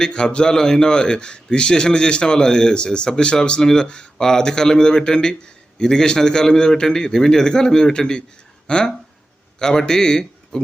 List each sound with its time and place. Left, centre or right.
0.0 s a man's voice: centre